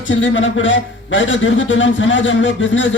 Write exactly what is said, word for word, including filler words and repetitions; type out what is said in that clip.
వచ్చింది. మనం కూడా బయట తిరుగుతున్నాం, సమాజంలో బిజినెస్.